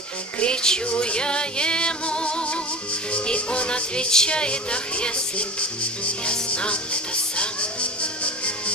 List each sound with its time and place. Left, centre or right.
0.4 s music: left
3.1 s speech: left
6.3 s music: left